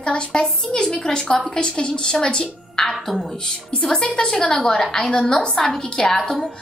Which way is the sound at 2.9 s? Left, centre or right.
Centre.